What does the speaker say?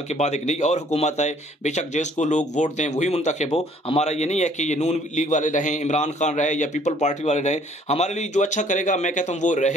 के बाद एक नई और हुकूमत आए, बेशक जिसको लोग वोट दें वही मुंतखब हो। हमारा ये नहीं है कि ये नून लीग वाले रहें, इमरान खान रहे या पीपल पार्टी वाले रहे, हमारे लिए जो अच्छा करेगा मैं कहता हूँ वो रहे।